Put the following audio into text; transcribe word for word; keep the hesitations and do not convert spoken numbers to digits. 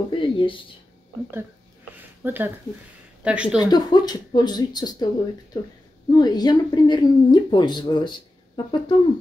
Есть. Вот так. Вот так. Так что... Кто хочет, пользуется столовой. Кто... Ну, я, например, не пользовалась. А потом.